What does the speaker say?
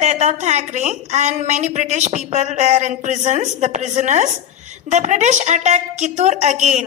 Death of Thackeray and many British people were in prisons, the prisoners. The British attacked Kittur again.